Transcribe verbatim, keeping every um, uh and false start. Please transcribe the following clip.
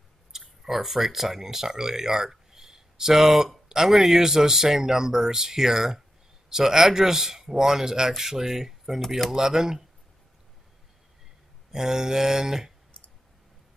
Or freight siding, it's not really a yard. So I'm going to use those same numbers here. So address one is actually going to be eleven. And then